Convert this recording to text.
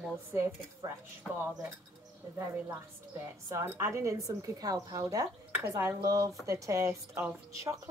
We'll save the fresh for the very last bit. So I'm adding in some cacao powder because I love the taste of chocolate.